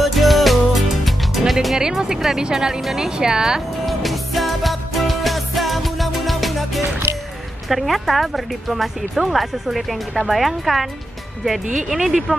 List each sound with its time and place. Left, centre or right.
0.0 s music: centre
1.8 s speech: centre
3.8 s music: centre
7.6 s speech: centre